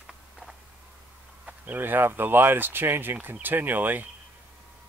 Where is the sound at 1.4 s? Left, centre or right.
Right.